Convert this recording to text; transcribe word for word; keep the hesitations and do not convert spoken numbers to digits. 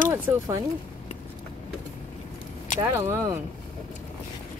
Know what's so funny? That alone.